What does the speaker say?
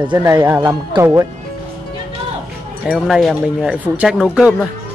Ở trên này làm cầu ấy. Ngày hôm nay mình lại phụ trách nấu cơm thôi.